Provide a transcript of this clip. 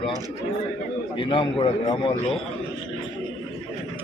ఇనాంగూడ గ్రామాల్లో.